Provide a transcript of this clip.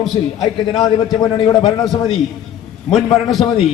Council, ഐക്യജനാധിപത്യ മുന്നണിയുടെ ഭരണസമിതി, മുൻ ഭരണസമിതി.